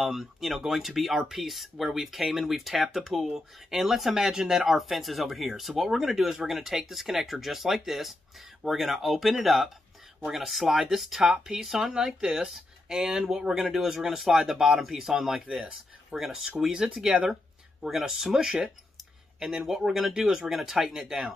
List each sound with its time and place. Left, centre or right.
0.0 s speech: centre
3.3 s speech: centre
4.1 s speech: centre
4.7 s speech: centre